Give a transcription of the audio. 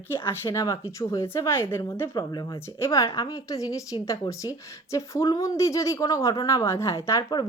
কি আসে না বা কিছু হয়েছে বা এদের মধ্যে প্রবলেম হয়েছে। এবার আমি একটা জিনিস চিন্তা করছি যে ফুলমুনদি যদি কোনো ঘটনা বাধায়, তারপর।